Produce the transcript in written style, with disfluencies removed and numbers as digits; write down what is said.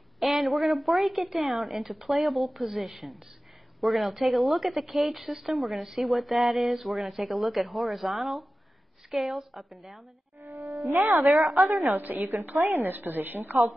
And we're going to break it down into playable positions. We're going to take a look at the CAGED system. We're going to see what that is. We're going to take a look at horizontal scales up and down the neck. Now there are other notes that you can play in this position called